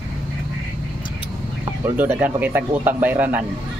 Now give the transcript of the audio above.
Although daghan pa kay tag utang bayranan.